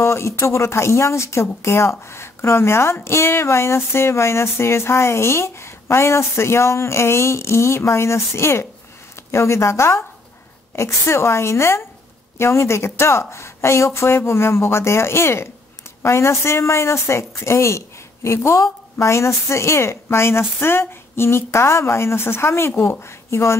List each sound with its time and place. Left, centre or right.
0.0 s speech: left